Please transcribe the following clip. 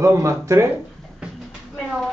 2 más 3. Menos.